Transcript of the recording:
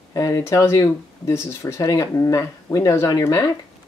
And it tells you this is for setting up Windows on your Mac.